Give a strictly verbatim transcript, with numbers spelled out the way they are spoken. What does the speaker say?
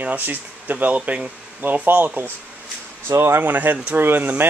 You know, she's developing little follicles. So I went ahead and threw in the male.